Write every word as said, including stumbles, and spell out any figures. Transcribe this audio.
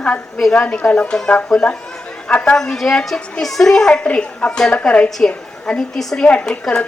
हा वेगळा निकाल आपण दाखवला. आता विजयाची तिसरी हॅट्रिक आपल्याला करायची आहे आणि तिसरी हॅट्रिक करत.